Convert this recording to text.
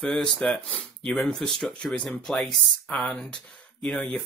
First, that your infrastructure is in place and, you know, you're